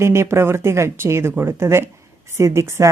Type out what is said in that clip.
പ്രവൃത്തികൾ ചെയ്തു കൊടുത്തത്. സിദ്ദിഖ് സാർ.